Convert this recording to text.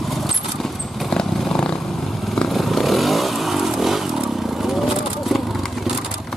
(no speech)